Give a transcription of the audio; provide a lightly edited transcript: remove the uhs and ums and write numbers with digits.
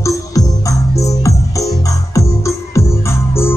(no speech)